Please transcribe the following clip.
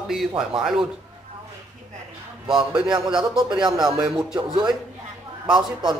Đi thoải mái luôn. Vâng, bên em có giá rất tốt, bên em là 11,5 triệu, bao ship toàn.